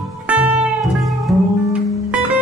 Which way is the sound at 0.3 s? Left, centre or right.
Centre.